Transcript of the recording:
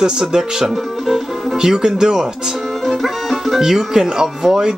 this addiction. You can do it. You can avoid